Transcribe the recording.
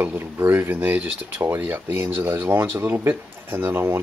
A little groove in there just to tidy up the ends of those lines a little bit, and then I want